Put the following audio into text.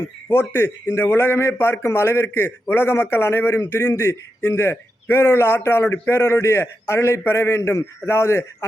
போட்டு இந்த உலகமே பார்க்கும் அளவிற்கு உலக மக்கள் அனைவரும் திரிந்து இந்த பேரருள் ஆற்றாளுடைய பேரருடைய அருளை பெற வேண்டும். அதாவது.